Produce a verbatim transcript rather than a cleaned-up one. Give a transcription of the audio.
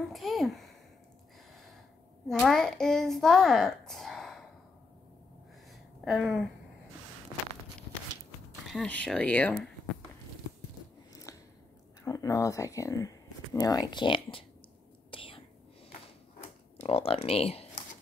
Okay. That is that. Um, I'm gonna show you. I don't know if I can. No, I can't. Damn. It won't let me.